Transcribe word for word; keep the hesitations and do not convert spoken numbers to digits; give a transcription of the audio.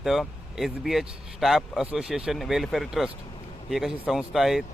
तर S B H Staff Association Welfare Trust ही एक अशी संस्था आहे.